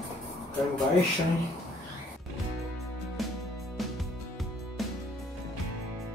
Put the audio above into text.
Caiu baixo, hein?